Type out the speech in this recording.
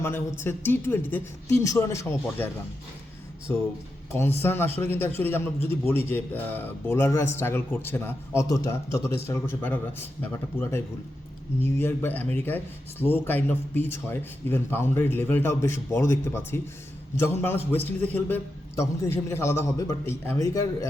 মানে হচ্ছে টি-20তে 300 রানের সমপর্যায়ের run. So concern আসলে কিন্তু অ্যাকচুয়ালি আমরা যদি বলি যে বোলাররা স্ট্রাগল করছে না অতটা যতটা স্ট্রাগল করছে ব্যাটাররা, ব্যাপারটা পুরাটাই ভুল। নিউ ইয়র্ক বা আমেরিকায় slow kind of pitch হয়, ইভেন বাউন্ডারির লেভেলটাও বেশ বড় দেখতে পাচ্ছি। যখন বাংলাদেশ ওয়েস্ট ইন্ডিজে খেলবে তখনকার হিসাব নিকাশ আলাদা হবে, বাট এই আমেরিকার